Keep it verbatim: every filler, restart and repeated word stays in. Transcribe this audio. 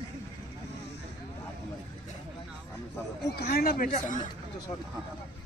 वो कहाँ है ना बेटा?